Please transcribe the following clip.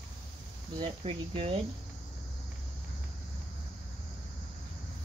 Was that pretty good?